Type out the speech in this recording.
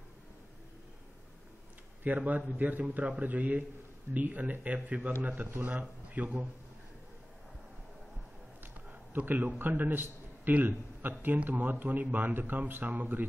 ત્યારબાદ વિદ્યાર્થી મિત્રો, આપણે જોઈએ ડી અને એફ વિભાગના તત્વોના ઉપયોગો. તો કે લોખંડ અને સ્ટીલ અત્યંત મહત્વની બાંધકામ સામગ્રી.